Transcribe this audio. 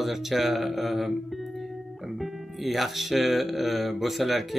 Hozircha yaxshi bo'lsalar.